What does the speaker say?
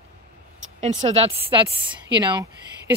And so that's you know,